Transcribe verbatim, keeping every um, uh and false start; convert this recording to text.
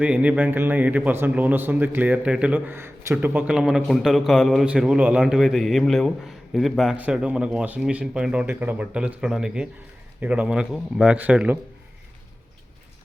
Any bank వెళ్ళినా eighty percent loan వస్తుంది. Clear title. చుట్టుపక్కల మన కుంటలు, కాలువలు, చెరువులు అలాంటివి అయితే ఏం లేవు. ఇది బ్యాక్ సైడ్ మనకు washing machine point ఒకటి ఇక్కడ బట్టలు ఉతకడానికి ఇక్కడ మనకు బ్యాక్ సైడ్లో.